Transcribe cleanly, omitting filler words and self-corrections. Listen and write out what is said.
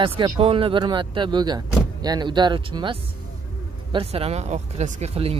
Kraska polni bir marta bo'lgan. Ya'ni udar uchun emas, bir sirama oq kraska qilingan.